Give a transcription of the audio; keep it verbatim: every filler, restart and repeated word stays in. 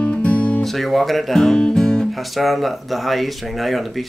So you're walking it down. I start on the, the high E string, now you're on the B.